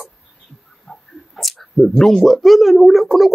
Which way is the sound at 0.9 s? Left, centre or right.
Centre.